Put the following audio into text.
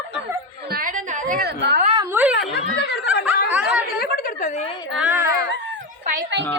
నాయుడు అదే కదా బావా, మూయి. కూడా తిడుతుంది. పై పైకి.